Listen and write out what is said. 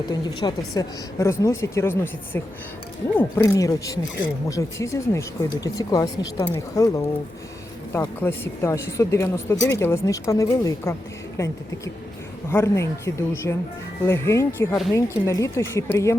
То дівчата все розносять і розносять з цих, ну, примірочних. О, може, ці зі знижкою йдуть. Оці класні штани. Hello. Так, Classic, да, 699, але знижка невелика. Гляньте, такі гарненькі дуже. Легенькі, гарненькі на літо, ще й приємно.